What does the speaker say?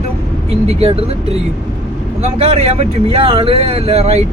Indicator ഇട്ടിരിക്കും. നമുക്കറിയാൻ പറ്റും ഈ ആള് റൈറ്റ്.